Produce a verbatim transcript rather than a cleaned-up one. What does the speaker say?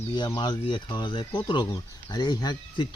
দিয়ে মাছ দিয়ে খাওয়া যায়, কত রকম। আর এই শাক।